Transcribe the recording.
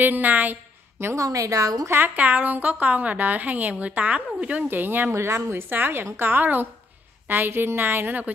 Rinnai, những con này đời cũng khá cao luôn, có con là đời 2018 luôn cô chú anh chị nha, 15, 16 vẫn có luôn. Đây Rinnai nữa nè cô.